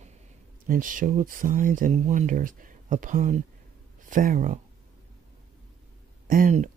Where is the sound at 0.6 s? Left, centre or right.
Right.